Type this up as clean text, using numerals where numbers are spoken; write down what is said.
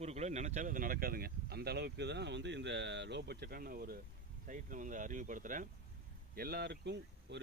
ஊருக்குள்ளே நினச்சாலும் அது நடக்காதுங்க. அந்த அளவுக்கு தான் வந்து இந்த லோ பட்ஜெட்டான ஒரு சைட்டை வந்து அறிமுகப்படுத்துகிறேன். எல்லாருக்கும் ஒரு.